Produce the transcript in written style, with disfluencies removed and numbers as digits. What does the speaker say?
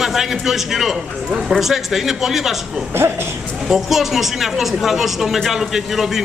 Θα είναι πιο ισχυρό. Προσέξτε, είναι πολύ βασικό. Ο κόσμος είναι αυτός που θα δώσει το μεγάλο και χειρό δίνημα.